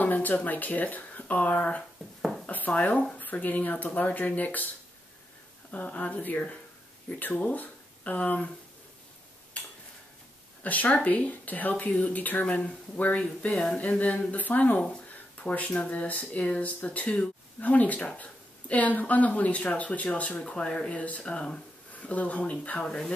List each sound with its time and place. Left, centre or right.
0.0 s speech: left
2.4 s dishes: left
3.2 s speech: left
5.7 s speech: left
10.6 s speech: left
13.5 s speech: centre
13.7 s speech: left